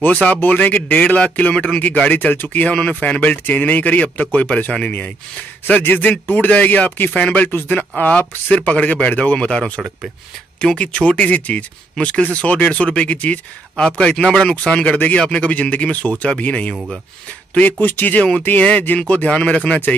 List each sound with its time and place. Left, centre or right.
0.0 s speech: left
10.8 s speech: centre
19.2 s speech: centre